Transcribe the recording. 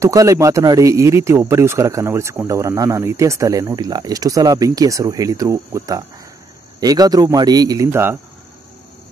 ತುಕಾಲಿ ಮಾತನಾಡಿ, ಈ ರೀತಿ ಒಬ್ಬರಿಗೋಸ್ಕರ ಕನವರಿಸಿಕೊಂಡವರನ್ನ ನಾನು ಇತಿಹಾಸದಲ್ಲೇ ನೋಡಿಲ್ಲ. ಎಷ್ಟು ಸಲ ಬೆಂಕಿ ಹೆಸರು ಹೇಳಿದ್ರು ಗೊತ್ತಾ? ಹೇಗಾದರೂ ಮಾಡಿ ಇಲ್ಲಿಂದ.